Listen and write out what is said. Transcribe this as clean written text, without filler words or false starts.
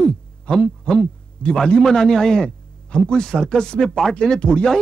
हम दिवाली मनाने आए हैं, हम कोई सर्कस में पार्ट लेने थोड़ी आए।